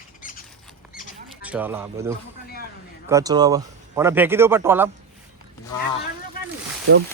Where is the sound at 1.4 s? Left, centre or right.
Centre.